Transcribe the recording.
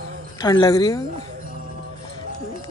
ठंड लग रही है।